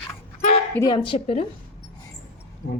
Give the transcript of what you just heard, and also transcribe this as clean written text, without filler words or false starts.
ఇది ఎంత చెప్పారు?